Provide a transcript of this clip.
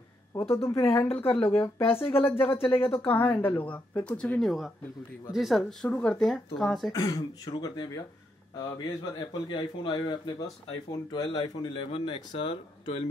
वो तो तुम फिर हैंडल कर लोगे, पैसे गलत जगह चले गए तो कहाँ हैंडल होगा, फिर कुछ भी नहीं होगा। बिल्कुल ठीक बात। जी सर, शुरू करते हैं। तो कहाँ से शुरू करते हैं भैया? भैया इस बार एप्पल के आईफोन आए हुए हैं अपने पास, iPhone 12, iPhone 11, XR, 12।